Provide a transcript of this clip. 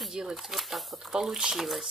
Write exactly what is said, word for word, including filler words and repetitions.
Делать вот так вот получилось.